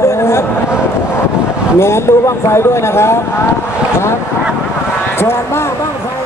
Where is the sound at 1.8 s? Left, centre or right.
Left.